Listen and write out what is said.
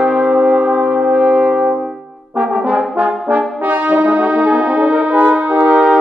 (no speech)